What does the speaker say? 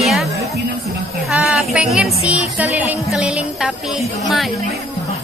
Ya, pengen sih keliling-keliling tapi malu.